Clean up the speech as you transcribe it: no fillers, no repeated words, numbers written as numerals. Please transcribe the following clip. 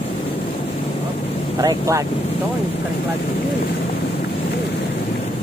Trek lagi, coy, trek lagi.